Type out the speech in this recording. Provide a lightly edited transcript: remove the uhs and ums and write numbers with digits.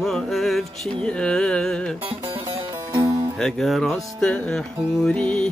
Ma ev çi ye? Heger rast e hûrî.